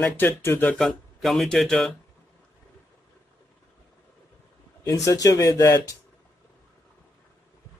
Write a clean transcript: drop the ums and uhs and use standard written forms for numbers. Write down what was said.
Connected to the commutator in such a way that